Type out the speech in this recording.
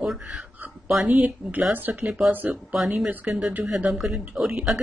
और पानी एक गिलास रख लें पास, पानी में उसके अंदर जो है दम कर लें। और अगर।